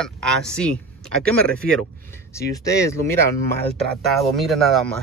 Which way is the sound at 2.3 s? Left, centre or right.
Centre.